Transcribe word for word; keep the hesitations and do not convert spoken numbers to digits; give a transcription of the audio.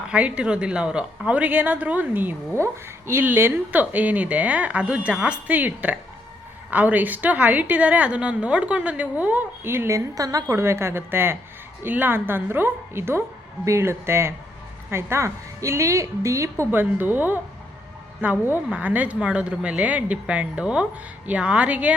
Height ಇರೋದಿಲ್ಲ ಅವರು. ಅವರಿಗೇನಾದರೂ ನೀವು ಈ ಲೆಂತ್ ಏನಿದೆ ಅದು ಜಾಸ್ತಿ ಇಟ್ಟರೆ, ಅವರು ಎಷ್ಟು ಹೈಟ್ ಇದ್ದಾರೆ ಅದನ್ನು ನೋಡಿಕೊಂಡು ನೀವು ಈ ಲೆಂತನ್ನು ಕೊಡಬೇಕಾಗತ್ತೆ. ಇಲ್ಲ ಅಂತಂದರೂ ಇದು ಬೀಳುತ್ತೆ, ಆಯಿತಾ? ಇಲ್ಲಿ ಡೀಪ್ ಬಂದು ನಾವು ಮ್ಯಾನೇಜ್ ಮಾಡೋದ್ರ ಮೇಲೆ ಡಿಪೆಂಡು. ಯಾರಿಗೆ.